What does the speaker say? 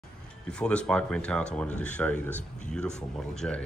Before this bike went out, I wanted to show you this beautiful Model J.